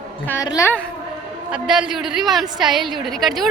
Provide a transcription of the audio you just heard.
కార్లా అద్దాలు చూడుర్రి, వాని స్టైల్ చూడుర్రి. ఇక్కడ చూడు.